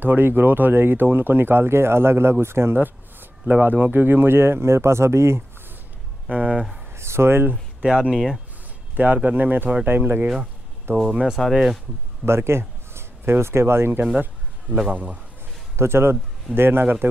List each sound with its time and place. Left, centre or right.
0.0 s speech: right
2.8 s a sound: right
3.6 s speech: right
6.2 s speech: right
7.0 s speech: right
7.8 s speech: centre
8.9 s speech: right
10.9 s speech: right
11.4 s speech: centre
12.3 s speech: right
14.9 s speech: right
15.7 s speech: right